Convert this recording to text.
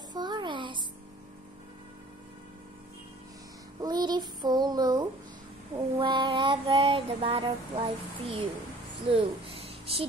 Forest. Lily followed wherever the butterfly flew. She